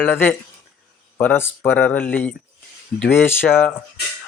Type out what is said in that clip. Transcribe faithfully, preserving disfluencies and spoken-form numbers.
ಪರಸ್ಪರರಲ್ಲಿ ದ್ವೇಷ.